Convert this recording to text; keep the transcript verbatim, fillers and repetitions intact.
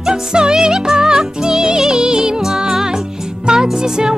一水隔天涯，不知相。